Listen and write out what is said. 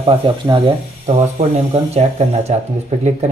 पास option आ गया, तो hotspot name को हम चेक करना चाहते हैं, इस पर क्लिक करें।